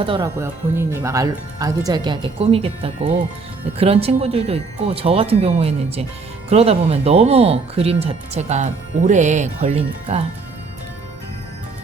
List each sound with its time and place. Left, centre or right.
0.0 s speech: right
0.3 s speech: centre; by 10.2 s right